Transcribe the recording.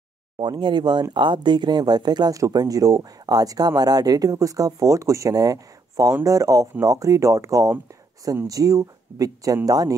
Morning everyone, आप देख रहे हैं वाईफाई क्लास 2.0। आज का हमारा डेली क्विज का फोर्थ क्वेश्चन है, founder of Naukri.com Sanjeev Bikhchandani.